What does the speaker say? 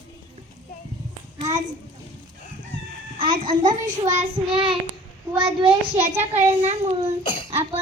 आज अंधविश्वास, न्याय व द्वेष याच्याकडे ना वळून आपण.